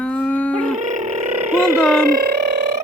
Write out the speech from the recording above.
Buldum.